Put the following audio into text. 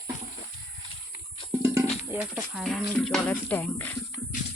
এই একটা ফাইনালি জলের ট্যাঙ্ক।